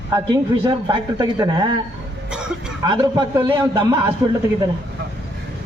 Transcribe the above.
ಆ king Fisher factory ತೆಗಿತಾನೆ, ಅದ್ರ ಪಕ್ಕದಲ್ಲಿ ಅವ್ನ ತಮ್ಮ ಹಾಸ್ಪಿಟ್ಲ್ ತೆಗಿತಾನೆ.